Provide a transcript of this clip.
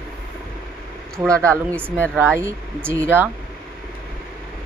थोड़ा डालूंगी इसमें राई, जीरा।